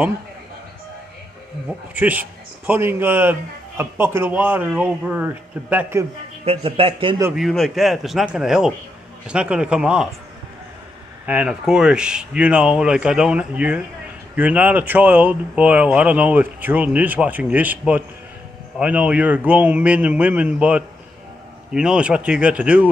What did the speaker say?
Just putting a bucket of water over the back end of you like that, it's not going to help. It's not going to come off. And of course, you know, like you're not a child. Well, I don't know if children is watching this, but I know you're grown men and women, but you know it's what you got to do.